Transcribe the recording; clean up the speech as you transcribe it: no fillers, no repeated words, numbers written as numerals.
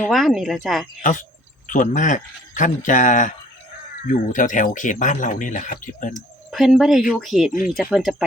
วานนี่ล่ะจ้ะ เอาส่วนมากท่านจะอยู่แถวแถวเขตบ้านเรานี่แหละครับเจเปิ้ล เพิ่นบ่ได้อยู่เขตนี้จ้ะเพิ่นจะไป